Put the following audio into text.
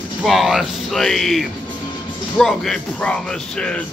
Fall asleep. Broken promises.